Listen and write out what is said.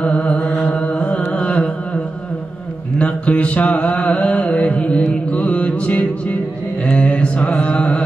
नक्शा ही कुछ ऐसा।